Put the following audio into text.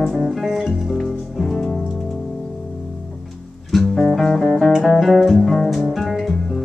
(no speech)